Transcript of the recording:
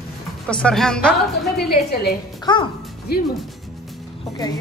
तो सर है अंदर। आओ तुम्हें भी ले चले। कहाँ? जिम। ओके।